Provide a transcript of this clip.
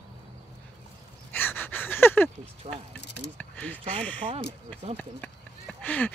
He's trying. He's trying to climb it or something.